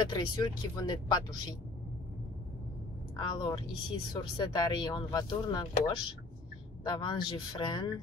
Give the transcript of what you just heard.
Être sûr que vous n'êtes pas touché. Alors, ici, sur cet arrêt, on va tourner à gauche. D'avant, je freine.